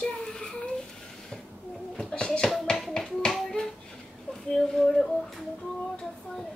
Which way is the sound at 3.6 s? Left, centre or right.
Centre.